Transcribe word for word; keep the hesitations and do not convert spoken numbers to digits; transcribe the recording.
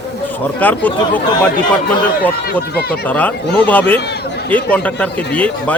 সরকার কর্তৃপক্ষ বা ডিপার্টমেন্টের কর্তৃপক্ষ তারা কোনোভাবে এই কন্ট্রাক্টরকে দিয়ে বা।